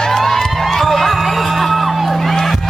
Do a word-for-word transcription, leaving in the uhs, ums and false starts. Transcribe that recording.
เข้ามาไหม